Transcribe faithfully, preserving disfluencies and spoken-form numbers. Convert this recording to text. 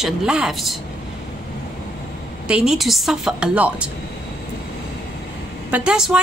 Left. They need to suffer a lot. But that's why.